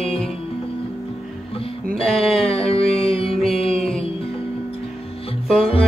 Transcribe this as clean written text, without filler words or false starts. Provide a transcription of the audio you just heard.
Marry me.